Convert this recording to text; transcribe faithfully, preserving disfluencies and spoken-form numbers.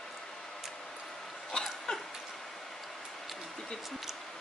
Dikit.